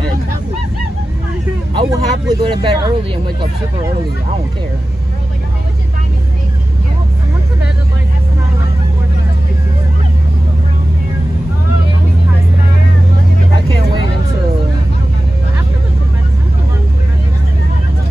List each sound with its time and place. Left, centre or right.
1.7 s speech: centre